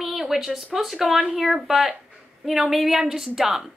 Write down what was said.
Which is supposed to go on here, but you know, maybe I'm just dumb.